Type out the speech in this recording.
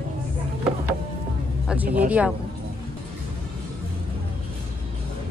아주 예리하고.